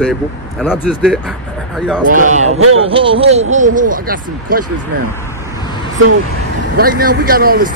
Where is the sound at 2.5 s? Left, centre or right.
Right.